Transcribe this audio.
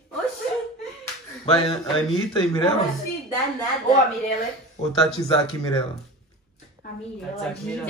Oxi. Vai, Anitta e Mirella? Oxi, dá nada. Ou a Mirella. Ou Tati Zaqui e Mirella? A Mirella.